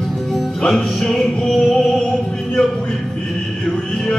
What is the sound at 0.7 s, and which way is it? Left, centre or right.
Music, centre.